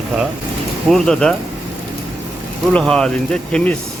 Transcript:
Burada da rulo halinde temiz.